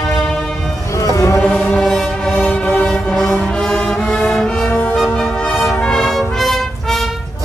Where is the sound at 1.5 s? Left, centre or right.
Centre.